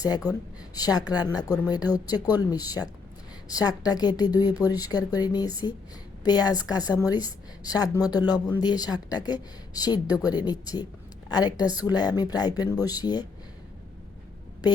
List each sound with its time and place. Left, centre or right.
0.0 s speech: centre